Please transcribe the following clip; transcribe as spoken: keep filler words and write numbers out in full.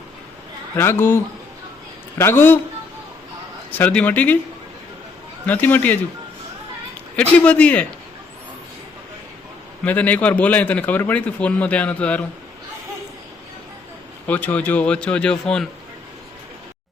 રાગુ, રાગુ, શરદી મટી ગઈ? નથી મટી હજુ? એટલી બધી હે? મેં તને એકવાર બોલાવી, તને ખબર પડી? તું ફોનમાં ધ્યાન હતું તારું. ઓછો જો, ઓછો જો ફોન.